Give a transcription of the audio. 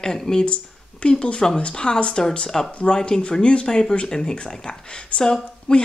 And meets people from his past, starts up writing for newspapers and things like that. So we